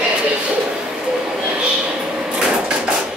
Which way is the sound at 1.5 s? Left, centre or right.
Centre.